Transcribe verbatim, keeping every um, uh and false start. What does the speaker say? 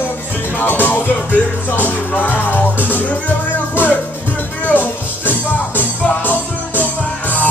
See my balls are big and soft and round. If you ever need a quick, quick meal, just stick my balls in your mouth.